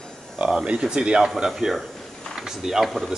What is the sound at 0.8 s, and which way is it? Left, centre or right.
Speech, centre.